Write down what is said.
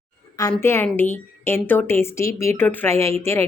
అంతే అండి, ఎంతో tasty beetroot fry అయితే రెడీ.